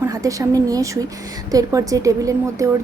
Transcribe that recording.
হাতের সামনে নিয়ে শুই। তো এরপর যে টেবিলের মধ্যে ওর